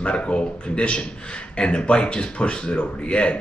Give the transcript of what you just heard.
Medical condition, and the bite just pushes it over the edge.